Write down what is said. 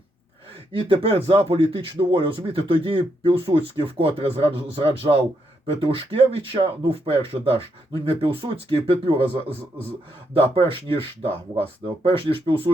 І тепер за політичну волю. Розумієте, тоді Пілсудський вкотре зраджав Петрушкевича, ну вперше, да, ну не Пілсудський, Петлюра, да, перш ніж, да, власне, перш ніж Пілсудський.